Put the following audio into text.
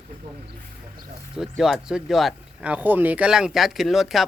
สุดยอด สุดยอด เอา โคมนี้กำลังจัดขึ้นรถครับ